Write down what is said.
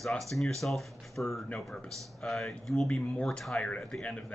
Exhausting yourself for no purpose. You will be more tired at the end of that.